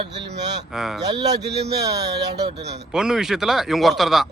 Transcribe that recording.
எல்லாத்துலயுமே இடம் விட்டேன் நான். பொண்ணு விஷயத்துல இவங்க ஒருத்தர் தான்.